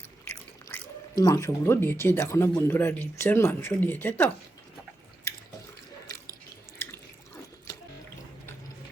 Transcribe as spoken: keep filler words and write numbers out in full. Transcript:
মাংসগুলো দিয়েছে। দেখো না বন্ধুরা, রিবসের মাংস দিয়েছে তো।